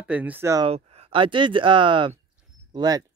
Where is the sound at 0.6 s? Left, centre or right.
Right.